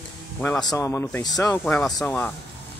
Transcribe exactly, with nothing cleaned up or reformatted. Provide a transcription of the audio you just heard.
Com relação à manutenção, com relação a,